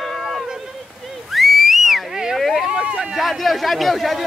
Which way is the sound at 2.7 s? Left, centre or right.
Centre.